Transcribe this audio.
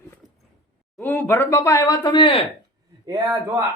હું ભરત બાપા આવ્યા તમે? એ જો.